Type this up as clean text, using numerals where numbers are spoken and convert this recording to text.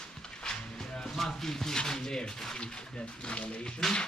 And there must be two, three layers of that insulation.